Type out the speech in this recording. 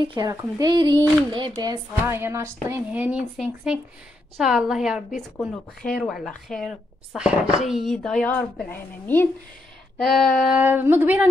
كي راكم دايرين؟ لاباس، غاية ناشطين هانيين 5 5. ان شاء الله يا ربي تكونوا بخير وعلى خير، بصحة جيدة يا رب العالمين. مقبله.